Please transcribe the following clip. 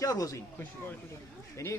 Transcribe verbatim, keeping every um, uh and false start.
क्या रोज़िन यानी।